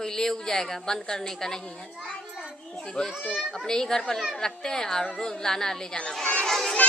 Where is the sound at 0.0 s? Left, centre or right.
Centre.